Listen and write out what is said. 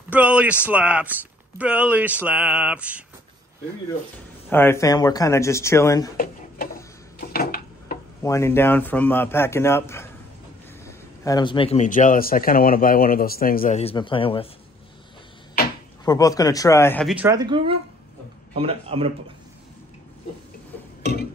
Belly slaps. Belly slaps. Maybe you don't. All right, fam, we're kind of just chilling, winding down from packing up. Adam's making me jealous. I kind of want to buy one of those things that he's been playing with. We're both going to try. Have you tried the Guru? I'm gonna.